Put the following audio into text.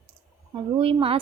রুই মাছ।